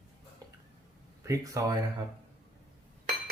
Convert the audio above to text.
พริกซอยนะครับ